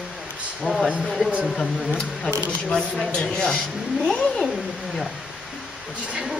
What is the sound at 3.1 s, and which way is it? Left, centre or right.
Speech, left.